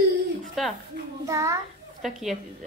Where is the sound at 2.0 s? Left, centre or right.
Centre.